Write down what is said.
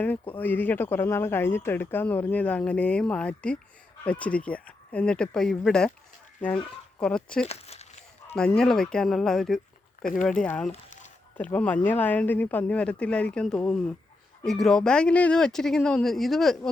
ഇരിക്കട്ടെ, കുറേ നാൾ കഴിഞ്ഞിട്ട് എടുക്കാമെന്ന് പറഞ്ഞ് ഇതങ്ങനെ മാറ്റി വച്ചിരിക്കുക. എന്നിട്ടിപ്പോൾ ഇവിടെ ഞാൻ കുറച്ച് മഞ്ഞൾ വയ്ക്കാനുള്ള ഒരു പരിപാടിയാണ്. ചിലപ്പോൾ മഞ്ഞളായതുകൊണ്ട് ഇനി പന്നി വരത്തില്ലായിരിക്കും തോന്നുന്നു. ഈ ഗ്രോ ബാഗിൽ ഇത് വച്ചിരിക്കുന്ന ഒന്ന് ഇത്.